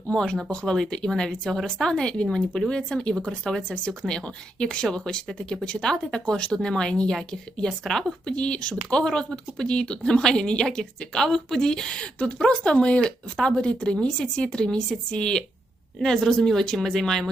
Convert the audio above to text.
Можна похвалити, і вона від цього розтане. Він маніпулює цим і використовує це всю книгу. Якщо ви хочете таке почитати, також тут немає ніяких яскравих подій, швидкого розвитку подій, тут немає ніяких цікавих подій. Тут просто ми в таборі 3 місяці, 3 місяці не зрозуміло, чим ми займаємося.